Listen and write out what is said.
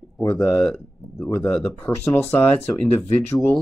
or the personal side, so individual.